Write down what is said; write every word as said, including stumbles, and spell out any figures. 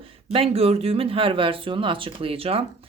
Ben gördüğümün her versiyonunu açıklayacağım.